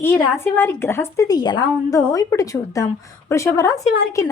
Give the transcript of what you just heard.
ఈ రాశి వారి గ్రహస్థితి ఎలా ఉందో ఇప్పుడు చూద్దాం. వృషభ రాశి వారికి